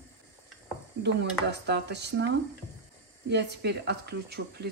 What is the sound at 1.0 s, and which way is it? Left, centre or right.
Speech, right.